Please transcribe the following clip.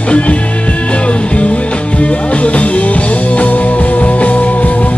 No doing.